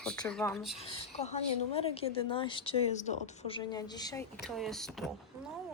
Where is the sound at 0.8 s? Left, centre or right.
Centre.